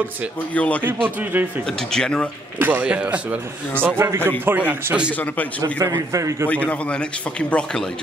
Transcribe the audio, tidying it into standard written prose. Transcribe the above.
But you're like people do things. A degenerate. Well, yeah, that's irrelevant. That's a very good point, actually. Peas on a pizza. It's a very, very good point. What you can have on their next fucking broccoli?